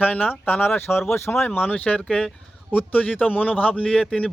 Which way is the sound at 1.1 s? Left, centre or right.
Left.